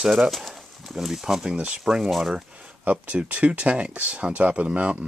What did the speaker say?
Setup. I'm going to be pumping the spring water up to 2 tanks on top of the mountain.